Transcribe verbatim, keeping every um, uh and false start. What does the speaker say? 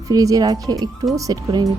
ফ্রিজে রাখে একটু সেট করে নিতে।